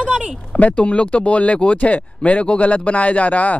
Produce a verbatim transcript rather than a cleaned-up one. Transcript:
गाड़ी। मैं तुम लोग तो बोल रहे कुछ है, मेरे को गलत बनाया जा रहा।